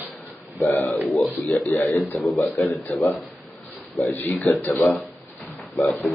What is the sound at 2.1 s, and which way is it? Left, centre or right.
Speech, left.